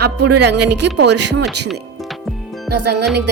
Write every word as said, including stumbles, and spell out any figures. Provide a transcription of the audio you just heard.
అప్పుడు రంగనికి పౌరుషం వచ్చింది. నా సంఘం నీకు.